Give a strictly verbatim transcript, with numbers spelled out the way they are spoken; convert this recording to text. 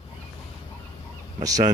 My son.